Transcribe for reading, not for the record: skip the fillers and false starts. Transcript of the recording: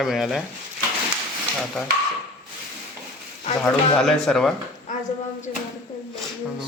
मिळालाय. आता झाडून झालंय सर्व. आजोबा आमचे.